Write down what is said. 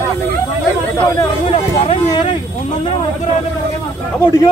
1.5 മണിക്കൂറായാലും.